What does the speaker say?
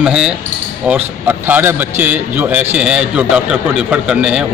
हैं और 18 बच्चे जो ऐसे हैं जो डॉक्टर को रेफर करने हैं।